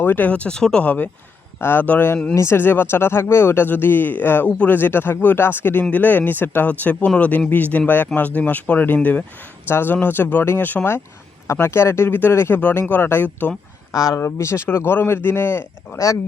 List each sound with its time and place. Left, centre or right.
0.0 s speech: left
2.3 s speech: left; by 4.8 s centre
4.8 s speech: left
9.6 s speech: left
13.9 s speech: centre
14.2 s speech: left